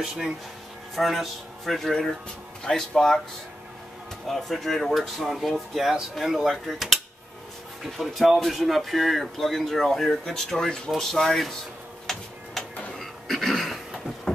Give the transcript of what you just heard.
Conditioning, furnace, refrigerator, ice box. Refrigerator works on both gas and electric. You can put a television up here, your plug-ins are all here. Good storage both sides.